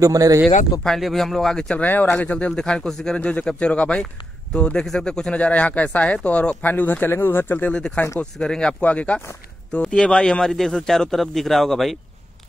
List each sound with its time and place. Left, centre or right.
0.0 s speech: right
0.8 s speech: centre
1.8 s a man's voice: left
8.2 s a man's voice: centre